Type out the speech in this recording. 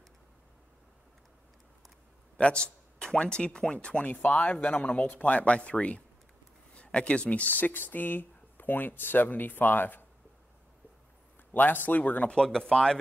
That's 20.25. Then I'm going to multiply it by 3. That gives me 60.75. Lastly, we're going to plug the 5